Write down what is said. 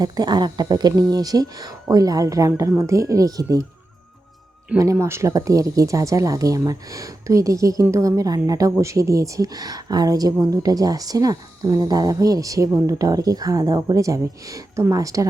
থাকতে আর একটা প্যাকেট নিয়ে এসে ওই লাল ড্রামটার মধ্যে রেখে দিই, মানে মশলাপাতি আর কি যা যা লাগে আমার। তো এদিকে কিন্তু আমি রান্নাটাও বসিয়ে দিয়েছি। আর ওই যে বন্ধুটা যে আসছে না তোমাদের দাদা ভাইয়ের, সেই বন্ধুটাও আর কি খাওয়া দাওয়া করে যাবে। তো মাছটা।